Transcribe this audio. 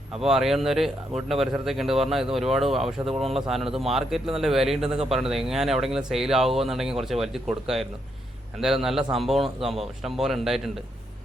അപ്പോൾ അറിയുന്നവർ വീട്ടിന്റെ പരിസരത്തൊക്കെ ഉണ്ട് പറഞ്ഞാൽ ഇത് ഒരുപാട് ഔഷധ ഗുണമുള്ള സാധനമാണ്. ഇത് മാർക്കറ്റിൽ നല്ല വിലയുണ്ടെന്നൊക്കെ പറയുന്നത്. എങ്ങനെ എവിടെയെങ്കിലും സെയിൽ ആകുമെന്നുണ്ടെങ്കിൽ കുറച്ച് വലിച്ച് കൊടുക്കാമായിരുന്നു. എന്തായാലും നല്ല സംഭവം ഇഷ്ടം പോലെ ഉണ്ടായിട്ടുണ്ട്.